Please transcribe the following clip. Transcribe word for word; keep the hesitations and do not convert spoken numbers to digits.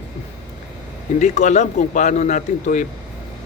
Hindi ko alam kung paano natin to.